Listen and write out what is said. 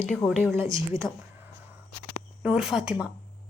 കൂടെയുള്ള ജീവിതം. നൂർ ഫാത്തിമ.